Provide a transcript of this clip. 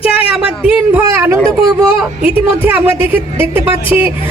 চাই আমরা দিনভর আনন্দ করব। ইতিমধ্যে আমরা দেখতে পাচ্ছি।